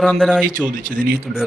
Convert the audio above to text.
ഭ്രാന്തനായി ചോദിച്ചതിനെ തുടർന്ന്.